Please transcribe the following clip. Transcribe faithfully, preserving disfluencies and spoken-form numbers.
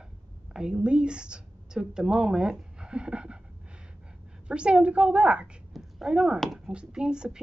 I at least took the moment for Sam to call back. Right on. I'm being